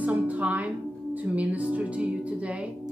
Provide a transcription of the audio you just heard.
Some time to minister to you today.